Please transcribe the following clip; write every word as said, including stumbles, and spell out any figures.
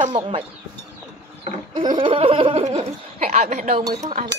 មុខមិនហើយឲ្យបេះដូងមួយផងឲ្យ។